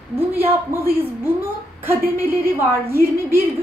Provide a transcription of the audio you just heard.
Bunu yapmalıyız. Bunun kademeleri var. 21 gün.